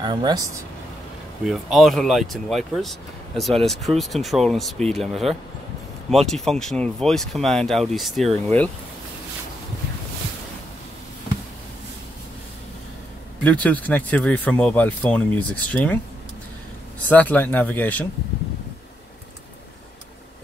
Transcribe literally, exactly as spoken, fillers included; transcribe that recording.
Armrest. We have auto lights and wipers, as well as cruise control and speed limiter, multifunctional voice command Audi steering wheel, Bluetooth connectivity for mobile phone and music streaming, satellite navigation.